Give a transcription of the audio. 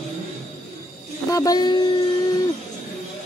Bubble.